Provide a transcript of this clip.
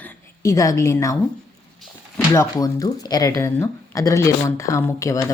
ಈಗಾಗಲೇ ನಾವು ಬ್ಲಾಕ್ 1, 2ರನ್ನು ಅದರಲ್ಲಿರುವಂತಹ ಮುಖ್ಯವಾದ.